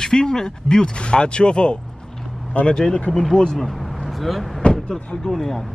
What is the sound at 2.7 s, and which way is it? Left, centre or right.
Speech, centre.